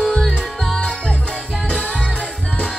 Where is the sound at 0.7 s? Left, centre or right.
Left.